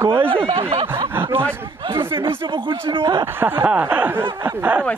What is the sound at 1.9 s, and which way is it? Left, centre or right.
Speech, right.